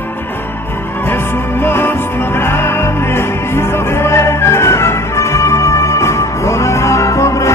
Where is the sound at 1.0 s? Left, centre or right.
Left.